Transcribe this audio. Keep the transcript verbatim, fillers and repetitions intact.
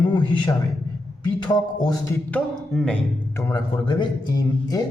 হিসাবে পৃথক অস্তিত্ব নেই। তোমরা করে দেবে ইন এ।